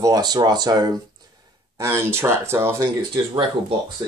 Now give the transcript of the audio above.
Via Serato and Traktor. I think it's just Rekordbox that